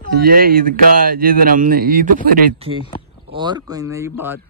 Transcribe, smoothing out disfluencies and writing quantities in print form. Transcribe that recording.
ये ईदगाह है जिधर हमने ईद पढ़ी थी। और कोई नई बात?